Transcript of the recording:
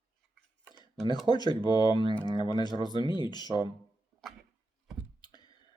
Ну, не хочуть, бо вони ж розуміють, що.